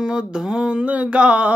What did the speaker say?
धुन।